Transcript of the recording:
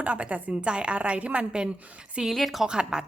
เอาไปตัดสินใจอะไรที่มันเป็นซีเรียสคอขาดบาด